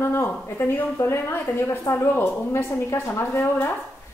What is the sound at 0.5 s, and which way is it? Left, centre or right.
A woman's voice, left.